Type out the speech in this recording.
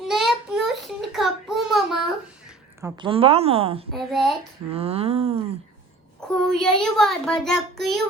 Ne yapıyor şimdi kaplumbağa mı? Kaplumbağa mı o? Evet. Hmm. Kuyruğu var, bacakları.